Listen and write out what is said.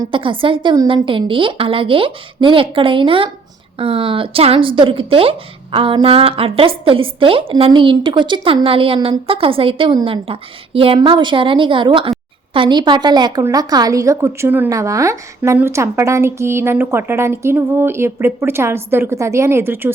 అంత కసి అయితే ఉందంటే అండి. అలాగే నేను ఎక్కడైనా ఛాన్స్ దొరికితే నా అడ్రస్ తెలిస్తే నన్ను ఇంటికి వచ్చి తన్నాలి అన్నంత కసి అయితే ఉందంట. ఏమ్మా ఉషారాణి గారు, పని పాట లేకుండా ఖాళీగా కూర్చుని ఉన్నావా? నన్ను చంపడానికి, నన్ను కొట్టడానికి నువ్వు ఎప్పుడెప్పుడు ఛాన్స్ దొరుకుతుంది అని ఎదురు.